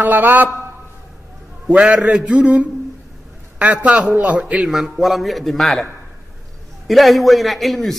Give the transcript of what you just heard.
Labaad waa rajulun aataahu llahu cilman walam yucdi maala. Ilaahi weynaa cilmigu.